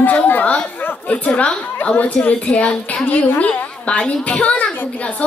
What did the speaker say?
우정과 애절함, 아버지를 대한 그리움이 많이 표현한 곡이라서.